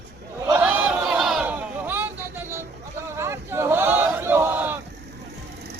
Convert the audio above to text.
జోహార్.